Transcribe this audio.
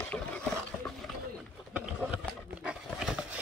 What are you doing? Peter, don't really.